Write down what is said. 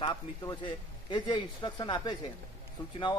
Staff મિત્રો છે એ જે ઇન્સ્ટ્રક્શન આપે છે, સૂચનાઓ.